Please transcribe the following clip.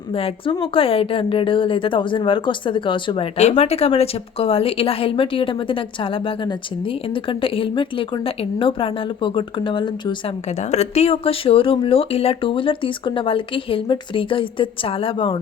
Maximum ఒక 800 లేదా 1000 వరకు వస్తుంది కావచ్చు బయట. ఏ మాట కామాట చెప్పుకోవాలి, ఇలా హెల్మెట్ ఇవ్వడం అయితే నాకు చాలా బాగా నచ్చింది. ఎందుకంటే హెల్మెట్ లేకుండా ఎన్నో ప్రాణాలు పోగొట్టుకున్న వాళ్ళని చూసాం కదా. ప్రతి ఒక్క షోరూమ్ లో ఇలా టూ వీలర్ తీసుకున్న వాళ్ళకి హెల్మెట్ ఫ్రీగా ఇస్తే చాలా బాగుంటుంది.